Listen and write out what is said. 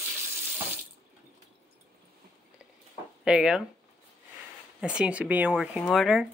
There you go. It seems to be in working order.